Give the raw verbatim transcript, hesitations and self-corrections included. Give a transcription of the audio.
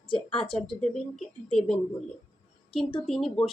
যে আচার্য দেবেনকে দেবেন বলে, কিন্তু তিনি বসে।